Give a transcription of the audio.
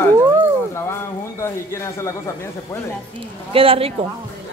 Cuando trabajan juntas y quieren hacer las cosas bien, se puede. Queda rico.